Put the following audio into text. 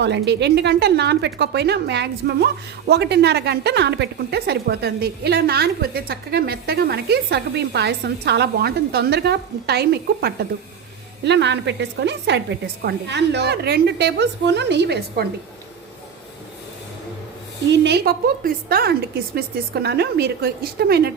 2 గంటలు నానబెట్టుకోకపోయినా మ్యాక్సిమము 1.5 గంట నానబెట్టుకుంటే సరిపోతుంది. ఇలా నానిపోతే చక్కగా మెత్తగా మనకి సగ్గుబియ్యం పాయసం చాలా బాగుంటుంది. తొందరగా టైం ఎక్కువ పట్టదు. ఇలా నానబెట్టేసుకొని సైడ్ పెట్టేసుకోండి. దానిలో 2 టేబుల్ స్పూను నెయ్యి వేసుకోండి. ఈ నెయ్యి పప్పు, పిస్తా అండ్ కిస్మిస్ తీసుకున్నాను. మీకు ఇష్టమైన.